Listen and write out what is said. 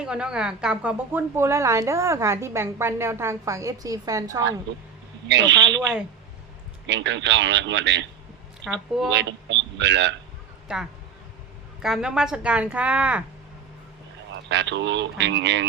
ก่อนเนาะค่ะกราบขอบพระคุณปูหลายๆเด้อค่ะ ที่แบ่งปันแนวทางฝาก FC แฟนช่องตัวพารวย ยังทั้งช่องเลยหมดเลย ค่ะปู รวยทั้งช่องเลยล่ะ จ้ะกราบนมัสการค่ะ สาธุเฮงเฮง